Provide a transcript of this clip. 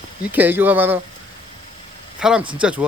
이렇게 애교가 많아. 사람 진짜 좋아.